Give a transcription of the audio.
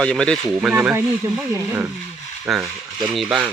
ยังไม่ได้ถูมันใช่ไหม ใบนี่จนไม่เห็นเลย จะมีบ้าง